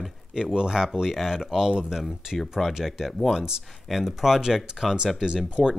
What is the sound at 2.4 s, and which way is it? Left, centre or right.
Speech, centre.